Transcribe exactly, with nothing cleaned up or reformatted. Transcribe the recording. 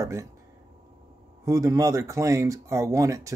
Who the mother claims are wanted to.